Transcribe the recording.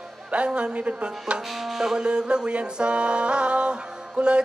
แบงค์พันมีเป็นปึกปึกแต่ว่าลึกๆกูยังสาวกูเลย